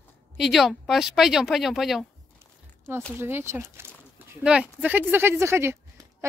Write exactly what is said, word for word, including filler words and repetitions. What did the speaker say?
Идем, пойдем, пойдем, пойдем. У нас уже вечер. Давай, заходи, заходи, заходи.